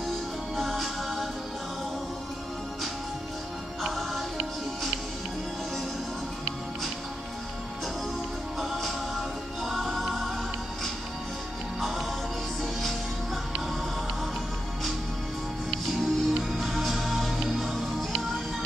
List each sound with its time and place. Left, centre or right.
0.6 s music: centre
3.8 s music: centre
8.5 s music: centre
11.8 s music: centre
15.7 s music: centre